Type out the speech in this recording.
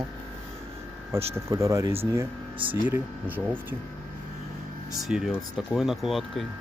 Бачите, кольори різні, сірі, жовті. Сірі от з такою накладкою.